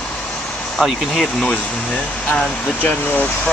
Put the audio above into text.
Oh, you can hear the noises from here, and the general